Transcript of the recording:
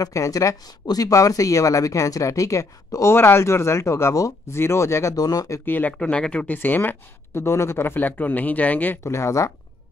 खींच रहा है, उसी पावर से ये वाला भी खींच रहा है, ठीक है। तो ओवरऑल जो रिजल्ट होगा वो जीरो हो जाएगा। दोनों की इलेक्ट्रोनेगेटिविटी सेम है तो दोनों की तरफ इलेक्ट्रॉन नहीं जाएंगे, तो लिहाजा।